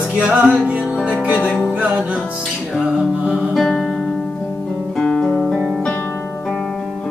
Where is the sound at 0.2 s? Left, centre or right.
Centre.